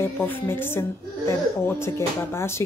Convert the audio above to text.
Of mixing them all together, but as you